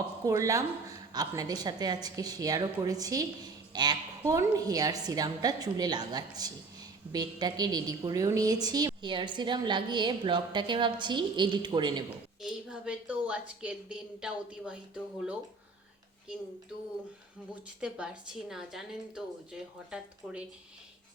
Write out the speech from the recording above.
করলাম, আপনাদের সাথে আজকে শেয়ারও করেছি। এখন হেয়ার সিরামটা চুলে লাগাচ্ছি, বেডটাকে রেডি করেও নিয়েছি। হেয়ার সিরাম লাগিয়ে ব্লগটাকে ভাবছি এডিট করে নেব। এইভাবে তো আজকের দিনটা অতিবাহিত হলো, কিন্তু বুঝতে পারছি না জানেন তো, যে হঠাৎ করে।